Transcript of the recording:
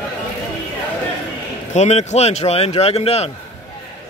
Pull him in a clinch, Ryan. Drag him down.